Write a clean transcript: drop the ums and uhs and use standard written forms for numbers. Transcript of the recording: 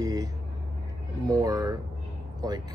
More like.